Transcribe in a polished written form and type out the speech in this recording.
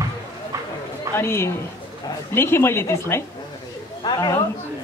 अनि लेखेँ मैले त्यसलाई।